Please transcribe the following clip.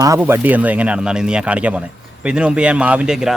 മാവ് ബഡ് ചെയ്യുന്നത് എങ്ങനെയാണെന്നാണ് ഇന്ന് ഞാൻ കാണിക്കാൻ പോകുന്നത്. അപ്പോൾ ഇതിനു മുമ്പ് ഞാൻ മാവിന്റെ